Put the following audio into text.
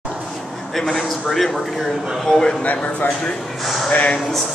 Hey, my name is Brady. I'm working here in the hallway at the Nightmare Factory, and this is